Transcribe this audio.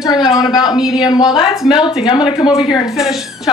Turn that on about medium. While that's melting, I'm going to come over here and finish.